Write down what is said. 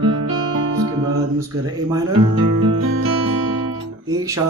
उसके बाद यूज़ कर रहे हैं A minor, A sharp.